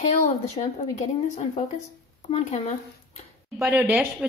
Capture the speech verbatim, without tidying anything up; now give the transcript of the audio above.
Tail of the shrimp. Are we getting this on focus? Come on, camera. Butter dish.